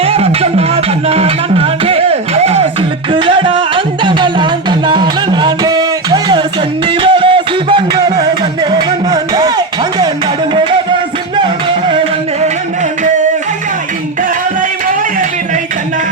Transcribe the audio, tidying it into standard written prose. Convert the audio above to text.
சொன்னா தன்னானே, சிலுக்குதடா அந்த மலாம் தன்னானே. சென்னி வர சிவன் வர தன்னே நன்னே, அங்க நடுவுடத சின்ன மல தன்னே நன்னே. ஐயா இந்த அலை ஓயவில்லை தன்னா.